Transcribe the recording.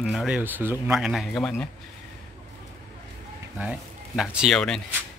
Nó đều sử dụng loại này các bạn nhé. Đấy, đảo chiều đây này.